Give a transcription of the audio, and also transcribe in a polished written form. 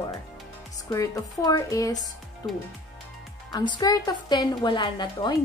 Square root of 4 is 2. Ang square root of 10, wala na to.